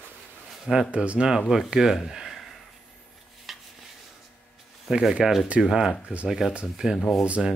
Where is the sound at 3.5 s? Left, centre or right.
Centre.